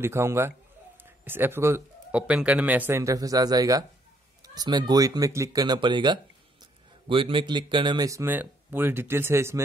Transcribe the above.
दिखाऊंगा। इस ऐप को ओपन करने में ऐसा इंटरफेस आ जाएगा। इसमें गो it में क्लिक करना पड़ेगा। गो it में क्लिक करने में इसमें पूरी डिटेल्स है। इसमें।